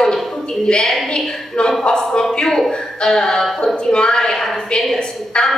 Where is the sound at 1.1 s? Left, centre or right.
Left.